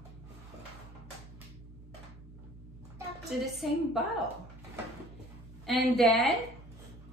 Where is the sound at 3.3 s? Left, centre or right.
Centre.